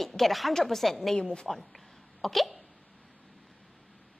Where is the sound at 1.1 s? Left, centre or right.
Left.